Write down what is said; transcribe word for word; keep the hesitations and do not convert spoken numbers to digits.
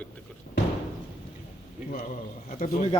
व्यक्त करतो. वा वा वा. आता तुम्ही.